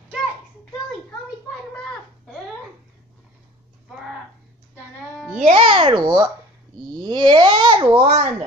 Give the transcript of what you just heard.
Jax, Billy, help me fight him off. Yeah, one.